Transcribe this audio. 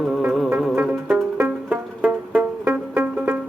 (no speech)